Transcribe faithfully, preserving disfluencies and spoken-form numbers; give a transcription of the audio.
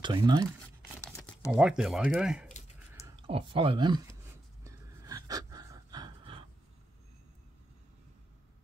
Team name. I like their logo. I'll follow them.